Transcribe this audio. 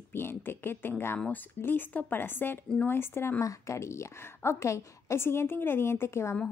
Que tengamos listo para hacer nuestra mascarilla. Ok, el siguiente ingrediente que vamos